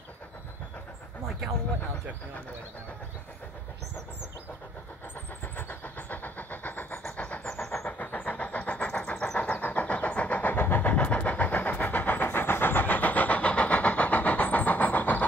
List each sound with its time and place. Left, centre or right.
5.4 s vehicle: left
7.0 s vehicle: left
10.5 s vehicle: left